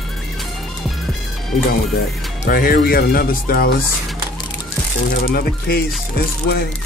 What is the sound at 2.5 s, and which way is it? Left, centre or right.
Speech, left.